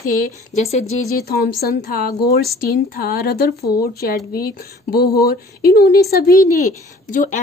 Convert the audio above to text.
थे, जैसे जे J Thomson था, गोल्डस्टीन था, रदरफोर्ड, चैडविक, बोहर, इन्होंने सभी ने जो